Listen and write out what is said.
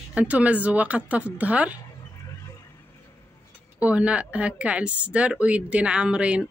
أنتم الزواقه في الظهر، وهنا هكا على الصدر ويدين عامرين.